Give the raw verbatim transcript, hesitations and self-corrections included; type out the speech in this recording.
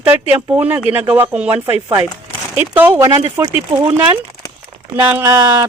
thirty ang puhunan, ginagawa kong one five five. Ito, one hundred forty puhunan ng uh,